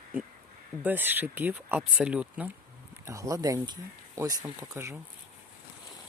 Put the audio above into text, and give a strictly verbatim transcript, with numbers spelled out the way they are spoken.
Без шипів абсолютно. Гладенький. Ось вам покажу.